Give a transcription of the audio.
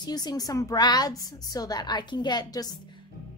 Using some brads so that I can get just